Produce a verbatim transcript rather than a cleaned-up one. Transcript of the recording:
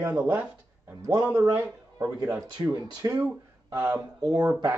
On the left and one on the right, or we could have two and two, um, or back.